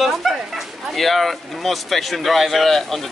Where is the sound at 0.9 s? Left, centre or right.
Centre.